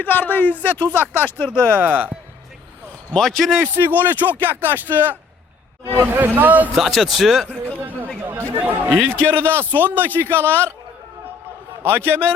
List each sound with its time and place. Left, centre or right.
0.0 s a man's voice: left
1.8 s speech: right
3.2 s a man's voice: centre
3.6 s speech: right
6.7 s a man's voice: centre
7.4 s a sound: right
8.2 s chatter: right
8.6 s speech: right
9.0 s a man's voice: centre
9.4 s speech: right
10.4 s a man's voice: left
11.8 s speech: right